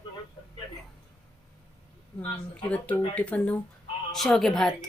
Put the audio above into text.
ಇವತ್ತು ಟಿಫನ್ನು ಶಾವಿಗೆ ಭಾತ್.